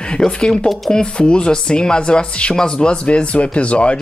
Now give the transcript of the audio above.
Eu fiquei um pouco confuso assim, mas eu assisti umas duas vezes o episódio.